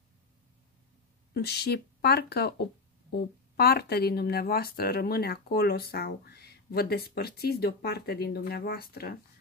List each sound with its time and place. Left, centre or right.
1.3 s speech: left
3.5 s speech: left